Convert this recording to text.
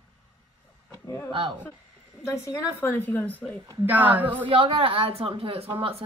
Yeah. Oh. Dicey, you're not fun if you go to sleep. Guys. Y'all gotta add something to it, so I'm not.